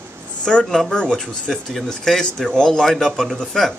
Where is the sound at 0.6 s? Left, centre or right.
Centre.